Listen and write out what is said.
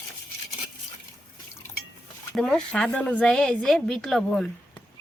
দেবো স্বাদ অনুযায়ী এই যে বিট লবণ।